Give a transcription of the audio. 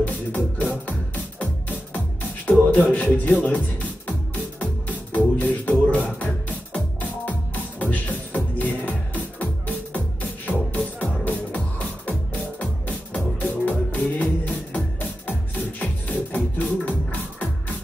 Вроде бы как. Что дальше делать? Будешь дурак. Слышится мне шепот старух, а в голове стучится петух.